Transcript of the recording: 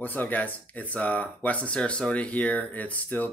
What's up, guys? It's Weston Sarasota here. It's still